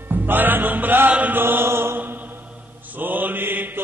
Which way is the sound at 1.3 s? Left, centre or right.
Right.